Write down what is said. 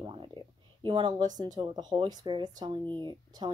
Want to do. You want to listen to what the Holy Spirit is telling